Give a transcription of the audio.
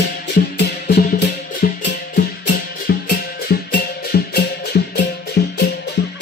(no speech)